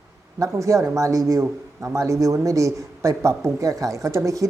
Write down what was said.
นักท่องเที่ยวเนี่ยมารีวิวมารีวิวมันไม่ดีไปปรับปรุงแก้ไขเขาจะไม่คิด